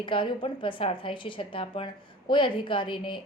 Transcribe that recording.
અધિકારીઓ પણ પસાર થાય છે, છતાં પણ કોઈ અધિકારીને.